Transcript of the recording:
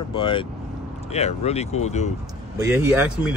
But yeah, really cool dude. But yeah, he asked me